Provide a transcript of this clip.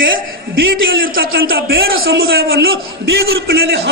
ಬಿಟಿಯಲ್ಲಿರ್ತಕ್ಕಂಥ ಬೇಡ ಸಮುದಾಯವನ್ನು ಬಿ ಗ್ರೂಪಿನಲ್ಲಿ.